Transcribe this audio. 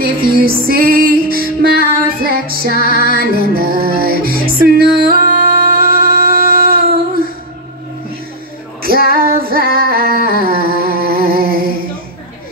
If you see my reflection in the snow covered.